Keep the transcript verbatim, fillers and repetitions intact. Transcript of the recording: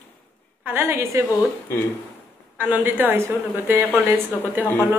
ভালে লাগিছে, বহুত আনন্দিত হৈছোঁ, লগতে কলেজ লগতে সকলো।